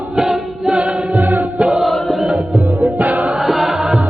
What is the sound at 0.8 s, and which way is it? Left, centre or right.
Music, centre.